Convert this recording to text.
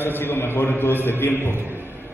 Ha sido mejor en todo este tiempo.